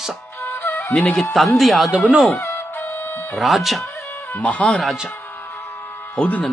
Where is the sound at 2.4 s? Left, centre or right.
Left.